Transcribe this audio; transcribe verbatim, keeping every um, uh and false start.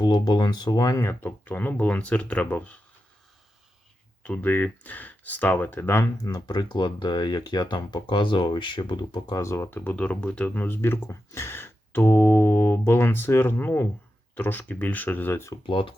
Було балансування, тобто, ну, балансир треба туди ставити. Да? Наприклад, як я там показував і ще буду показувати, буду робити одну збірку, то балансир, ну, трошки більше за цю платку.